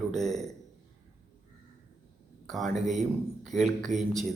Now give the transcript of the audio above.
കാണുകയും കേൾക്കുകയും ചെയ്തു.